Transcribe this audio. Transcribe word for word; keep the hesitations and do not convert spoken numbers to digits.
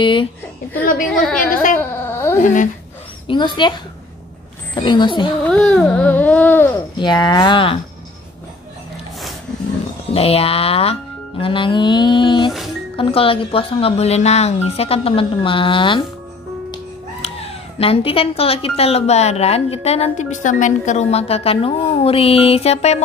Itulah bingusnya tuh, sayang. Ini. Ingus ya. Tapi ingusnya. Hmm. Ya. Udah ya. Jangan nangis. Kan kalau lagi puasa nggak boleh nangis ya kan teman-teman. Nanti kan kalau kita lebaran, kita nanti bisa main ke rumah kakak Nuri. Siapa yang mau